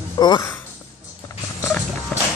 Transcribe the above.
Oh.